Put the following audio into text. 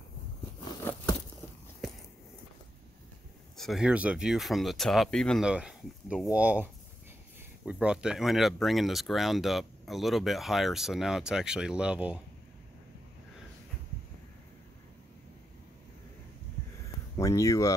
So here's a view from the top. Even the wall, we ended up bringing this ground up a little bit higher, so now it's actually level. When you